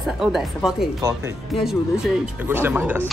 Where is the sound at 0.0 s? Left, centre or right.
Centre.